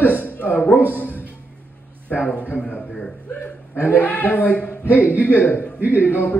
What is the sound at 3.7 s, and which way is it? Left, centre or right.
A man's voice, left.